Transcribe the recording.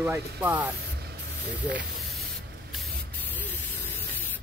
Right spot and just.